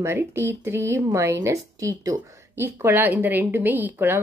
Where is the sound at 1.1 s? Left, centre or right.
Right.